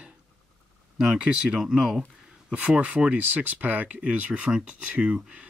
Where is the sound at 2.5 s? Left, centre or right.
Right.